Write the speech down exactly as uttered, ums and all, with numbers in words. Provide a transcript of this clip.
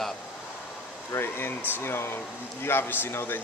Great, and you know, you obviously know that.